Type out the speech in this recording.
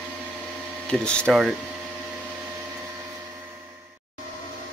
Get it started.